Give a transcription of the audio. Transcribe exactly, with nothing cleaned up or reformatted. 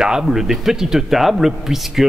Tables, des petites tables, puisque